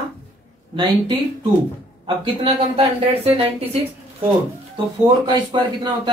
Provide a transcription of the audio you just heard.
92। अब कितना कम था 100 से? 96, 4, तो 4 का स्क्वायर कितना होता है?